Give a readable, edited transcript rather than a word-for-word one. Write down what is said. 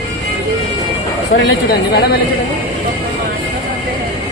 Sir, ఇలా చూడండి madam, ఇలా చూడండి.